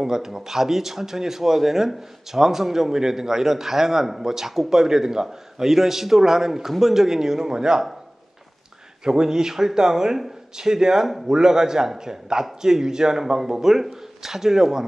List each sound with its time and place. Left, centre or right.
0.0 s speech: centre
9.0 s speech: centre